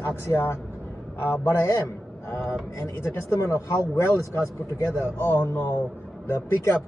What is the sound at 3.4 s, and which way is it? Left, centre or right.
Speech, left.